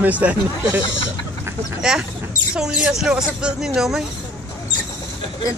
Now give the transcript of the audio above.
Hvis den. Ja, så hun lige at slå, og så bed den i nummer. Den.